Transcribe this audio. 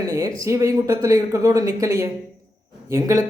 நீர் ஸ்ரீவைகுண்டத்தில் இருக்கிறதோடு நிற்கலையே, எங்களுக்கு.